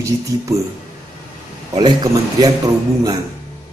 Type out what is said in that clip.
Uji tipe oleh Kementerian Perhubungan.